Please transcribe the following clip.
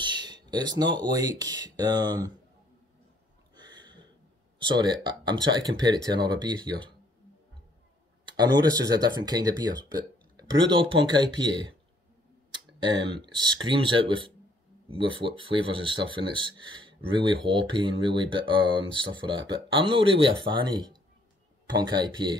It's not like, sorry, I'm trying to compare it to another beer here. I know this is a different kind of beer, but Brewdog Punk IPA screams out with what flavours and stuff, and it's really hoppy and really bitter and stuff like that. But I'm not really a fan of Punk IPA.